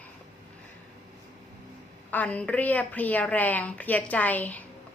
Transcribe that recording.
อ่อนเรียเพลียแรงเพลียใจ